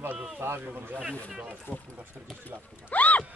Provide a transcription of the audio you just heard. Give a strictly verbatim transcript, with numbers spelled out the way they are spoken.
Zostawił, no ja pierdolę. Chłop, kurwa, czterdzieści lat, kurwa.